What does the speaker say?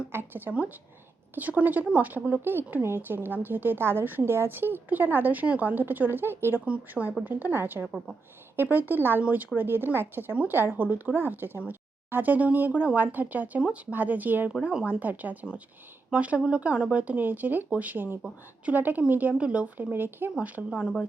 1 চা চামচ। কিছুক্ষণের জন্য মশলাগুলোকে একটু নেড়ে চেড়ে নিলাম, যেহেতু এতে আদা রসুন দেওয়া আছে, একটু যেন আদা রসুনের গন্ধটা চলে যায় এরকম সময় পর্যন্ত নাড়াচাড়া করবো। এরপর এতে লাল মরিচ গুঁড়ো দিয়ে দিলাম 1 চা চামচ আর হলুদ গুঁড়ো হাফ চা চামচ, ভাজা ধনিয়া গুঁড়ো 1/3 চা চামচ, ভাজা জিরার গুঁড়া 1/3 চা চামচ। মশলাগুলোকে অনবরত নেড়ে চেড়ে কষিয়ে নিব। চুলাটাকে medium to low ফ্লেমে রেখে মশলাগুলো অনবরত।